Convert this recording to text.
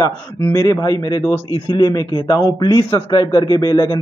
मेरे भाई मेरे दोस्त, इसीलिए मैं कहता हूं प्लीज सब्सक्राइब करके बेल आइकन।